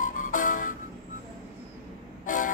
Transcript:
(no speech)